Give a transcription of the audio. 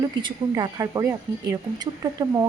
কিছুক্ষণ রাখার পরে আপনি এরকম ছোট্ট একটা মগ।